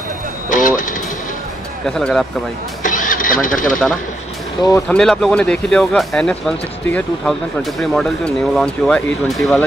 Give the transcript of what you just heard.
तो कैसा लग रहा है आपका भाई, कमेंट करके बताना। तो थंबनेल आप लोगों ने देख ही लिया होगा, NS 160 है, 2023 मॉडल जो न्यू लॉन्च हुआ है, E20 वाला।